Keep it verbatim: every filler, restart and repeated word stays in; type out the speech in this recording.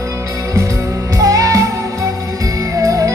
Over fear.